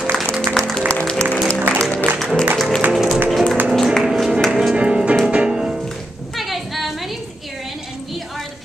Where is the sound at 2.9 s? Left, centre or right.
Centre.